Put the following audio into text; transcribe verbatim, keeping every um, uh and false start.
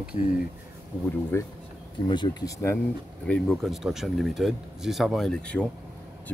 Qui vous pouvez trouver, qui monsieur. Kistnen, Rainbow Construction Limited, juste avant l'élection.